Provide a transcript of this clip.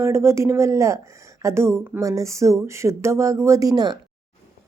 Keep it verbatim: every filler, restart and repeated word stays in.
ಮಾಡುವ ದಿನವಲ್ಲ, ಅದು ಮನಸ್ಸು ಶುದ್ಧವಾಗುವ ದಿನ.